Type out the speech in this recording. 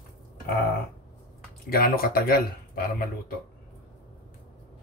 Gaano katagal para maluto.